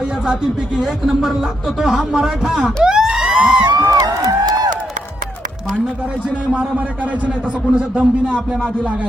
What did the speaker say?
या जातींपैकी एक नंबर लागतो तो हा मराठा. भांडणं करायची नाही, मारामाऱ्या करायची नाही, तसं कोणाच्या दमबी नाही आपल्या नादी लागायला.